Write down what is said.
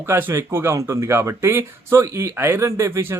అవకాశం ఎక్కువగా ఉంటుంది. కాబట్టి సో ఈ ఐరన్ డెఫిషియన్సీ.